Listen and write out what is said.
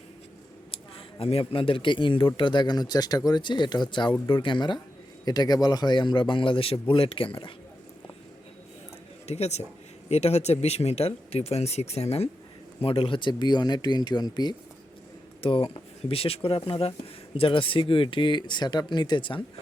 আমি আপনাদেরকে ইনডোরটা দেখানোর চেষ্টা করেছি। এটা হচ্ছে আউটডোর ক্যামেরা, এটাকে বলা হয় আমরা বাংলাদেশে বুলেট ক্যামেরা, ঠিক আছে। এটা হচ্ছে 20 metre 3.6 mm, model হচ্ছে B1A21P। তো বিশেষ করে আপনারা যারা security set up নিতে চান।